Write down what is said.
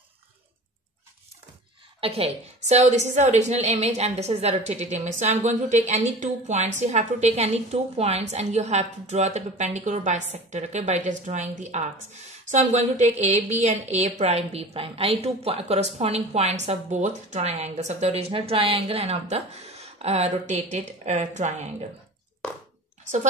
Okay, so this is the original image and this is the rotated image. So I'm going to take any 2 points. You have to take any 2 points and you have to draw the perpendicular bisector, okay, by just drawing the arcs. So I'm going to take A, B and A prime, B prime. Any two corresponding points of both triangles, of the original triangle and of the rotated triangle. So